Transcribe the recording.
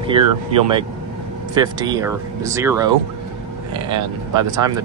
Here, you'll make 50 or 0, and by the time the